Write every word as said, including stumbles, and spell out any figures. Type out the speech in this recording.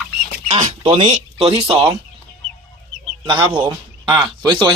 อ่ะตัวนี้ตัวที่สอง นะครับผม อ่ะสวยๆ